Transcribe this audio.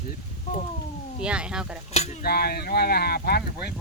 โอ้ พี่อ้ายเฮาก็ได้ ปีกายหน่วยละ 5,000 บ่มี